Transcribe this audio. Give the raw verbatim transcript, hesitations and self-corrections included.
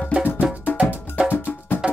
(no speech)